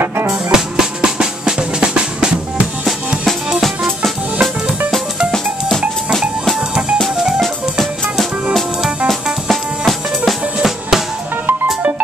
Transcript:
(no speech)